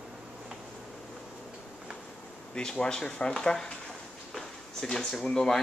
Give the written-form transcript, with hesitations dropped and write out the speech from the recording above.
Dishwasher falta. Sería el segundo baño.